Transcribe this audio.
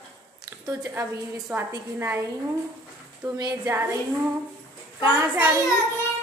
तो अभी स्वाति की आई हूँ, तो मैं जा रही हूँ। कहाँ जा रही हूँ?